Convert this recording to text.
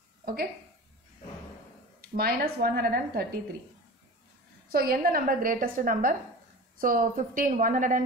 Okay, minus 133. So எந்த number greatest number? So 15, 100.